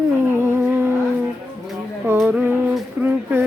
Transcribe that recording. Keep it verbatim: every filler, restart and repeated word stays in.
Arup RuPay.